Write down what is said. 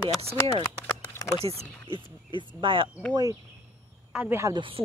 I swear. But it's by a boy, and we have the food.